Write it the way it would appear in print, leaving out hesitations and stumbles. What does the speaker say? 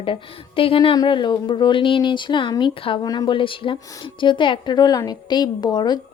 তো এখানে আমরা রোল নিয়ে নিয়েছিলাম, আমি খাবো না বলেছিলাম, যেহেতু একটা রোল অনেকটাই বড়।